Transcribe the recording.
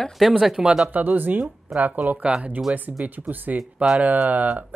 Temos aqui um adaptadorzinho para colocar de USB tipo C para...